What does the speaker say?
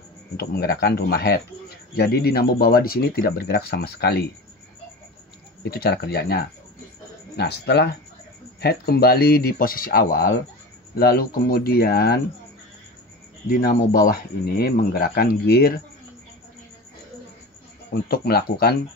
untuk menggerakkan rumah head. Jadi dinamo bawah di sini tidak bergerak sama sekali. Itu cara kerjanya. Nah, setelah head kembali di posisi awal, lalu kemudian dinamo bawah ini menggerakkan gear untuk melakukan